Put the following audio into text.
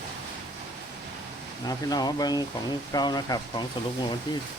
นะพี่น้องมาเบิ่งของเก่านะครับ ของสรุปงวดวันที่